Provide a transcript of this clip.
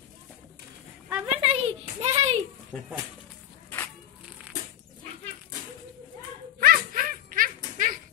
पापा नहीं नहीं।